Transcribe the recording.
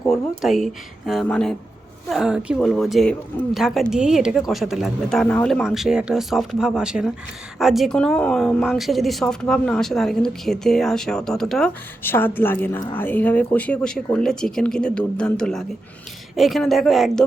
করব, তাই মানে কি বলবো যে ঢাকা দিয়েই এটাকে কষাতে লাগবে, তা না হলে মাংসে একটা সফট ভাব আসে না। আর যে কোনো মাংসে যদি সফট ভাব না আসে তাহলে কিন্তু খেতে আসে ততটা স্বাদ লাগে না। আর এইভাবে কষিয়ে কষিয়ে করলে চিকেন কিন্তু দুর্দান্ত লাগে। এইখানে দেখো একদম।